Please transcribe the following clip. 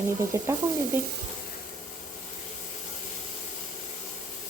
आणि त्याच्यात टाकून देते.